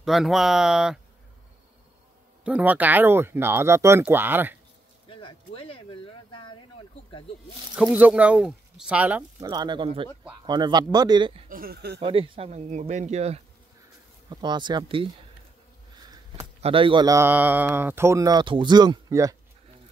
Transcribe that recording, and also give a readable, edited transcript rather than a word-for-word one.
Toàn hoa cái thôi, nở ra toàn quả này. Cái loại cuối này mà nó ra đấy nó còn không cả rụng. Không rụng đâu, sai lắm. Cái loại này còn phải vặt bớt đi đấy. Thôi đi sang một bên kia toa xem tí. Ở đây gọi là thôn Thủ Dương nhỉ.